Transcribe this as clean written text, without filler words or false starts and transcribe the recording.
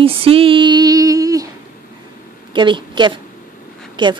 See. Gibby, give. Give.